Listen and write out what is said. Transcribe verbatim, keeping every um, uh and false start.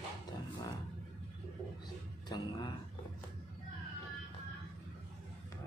Tambah setengah.